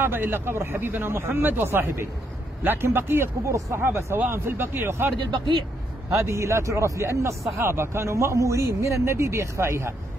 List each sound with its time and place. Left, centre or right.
0.0 s speech: right
6.1 s speech: right